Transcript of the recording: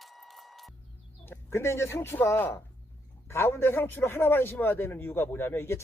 근데 이제 상추가 가운데 상추를 하나만 심어야 되는 이유가 뭐냐면 이게.